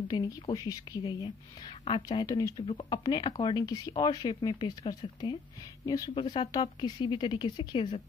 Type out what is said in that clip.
देने की कोशिश की गई है। आप चाहें तो न्यूज़पेपर को अपने अकॉर्डिंग किसी और शेप में पेस्ट कर सकते हैं। न्यूज़पेपर के साथ तो आप किसी भी तरीके से खेल सकते हैं।